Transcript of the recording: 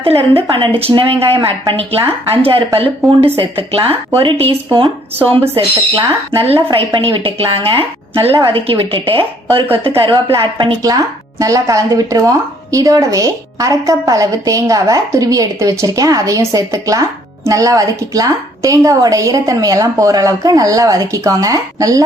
10ல இருந்து 12 சின்ன வெங்காயம் ஆட் பண்ணிக்கலாம். 5-6 பல்லு பூண்டு சேர்த்துக்கலாம். 1 டீஸ்பூன் சோம்பு சேர்த்துக்கலாம். நல்லா ஃப்ரை பண்ணி விட்டுக்கலாங்க. நல்லா வதக்கி விட்டுட்டு ஒரு கொத்து கருவேப்பிலை ஆட் பண்ணிக்கலாம். நல்லா கலந்து விட்டுருவோம். இதோடவே அரை கப் அளவு தேங்காவை துருவி எடுத்து வச்சிருக்கேன், அதையும் சேர்த்துக்கலாம். நல்லா வதக்கிக்கலாம். தேங்காவோட ஈரத்தன்மையெல்லாம் போற அளவுக்கு நல்லா வதக்கிக்கோங்க. நல்லா